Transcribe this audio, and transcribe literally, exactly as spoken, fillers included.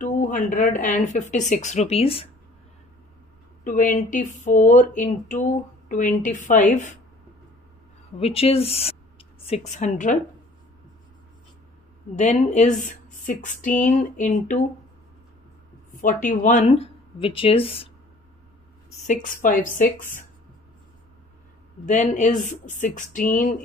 two hundred fifty-six rupees. twenty-four into twenty-five, which is six hundred. Then is sixteen into forty-one, which is six five six. Then is sixteen.